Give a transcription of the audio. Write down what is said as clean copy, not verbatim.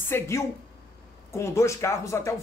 Seguiu com dois carros até o